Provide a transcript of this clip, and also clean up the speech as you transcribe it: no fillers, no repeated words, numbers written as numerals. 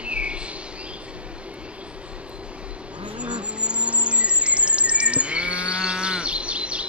(no speech)